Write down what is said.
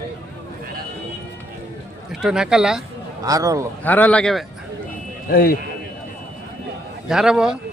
ಎಷ್ಟು, ನಾಲ್ಕಲ್ಲ? ಆರಲ್ಲು. ಆರಲ್ಲಾಗ್ಯವೆ. ಏಯ್. ಯಾರವು?